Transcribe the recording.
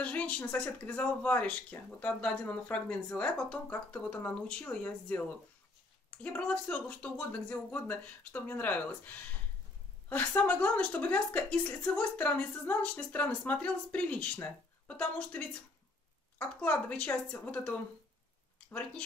Женщина, соседка, вязала варежки. Вот один она фрагмент взяла, а потом как-то вот она научила, я сделала. Я брала все, что угодно, где угодно, что мне нравилось. Самое главное, чтобы вязка и с лицевой стороны, и с изнаночной стороны смотрелась прилично. Потому что ведь, откладывая часть вот этого воротничка,